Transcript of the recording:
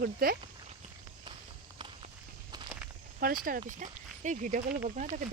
ঘুরতে। Forster office না? এই ভিডিও করলে বলবো না তোকে।